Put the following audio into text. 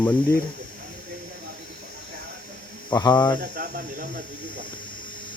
મંદિર, પહાડ.